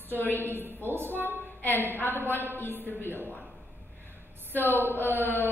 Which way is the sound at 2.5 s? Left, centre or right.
Left.